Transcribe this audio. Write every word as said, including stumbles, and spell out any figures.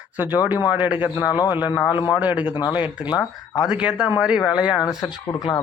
So ஜோடி மாடு எடுக்கிறதுனாலும் இல்லை நாலு மாடு எடுக்கிறதுனாலும் எடுத்துக்கலாம். அதுக்கேற்ற மாதிரி விலையை அனுசரித்து கொடுக்கலாம்.